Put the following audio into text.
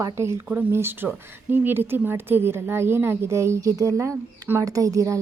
ಪಾಠ ಹೇಳ್ಕೊಡೋ ಮೇಷ್ಟ್ರು. ನೀವು ಈ ರೀತಿ ಮಾಡ್ತಾಯಿದ್ದೀರಲ್ಲ, ಏನಾಗಿದೆ ಈಗ ಇದೆಲ್ಲ ಮಾಡ್ತಾಯಿದ್ದೀರಲ್ಲ.